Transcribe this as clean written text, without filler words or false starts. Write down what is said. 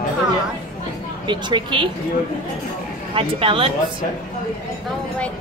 Bit tricky. Had to balance.